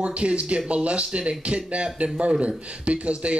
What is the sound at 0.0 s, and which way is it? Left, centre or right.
Speech, right.